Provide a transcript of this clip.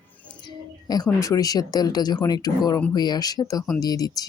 এখন সরিষার তেলটা যখন একটু গরম হয়ে আসে তখন দিয়ে দিচ্ছি।